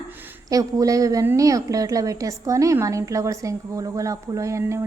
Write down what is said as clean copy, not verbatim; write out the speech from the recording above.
ఇక పూలు ఇవన్నీ ఒక ప్లేట్లో పెట్టేసుకొని మన ఇంట్లో కూడా శంకు పూలు, గులాబీ పూలు అవన్నీ.